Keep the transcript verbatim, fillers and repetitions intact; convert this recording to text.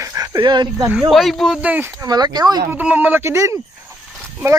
Ayan. Tignan nyo. Uy, putang. Malaki. Uy, putang, malaki din. Malaki.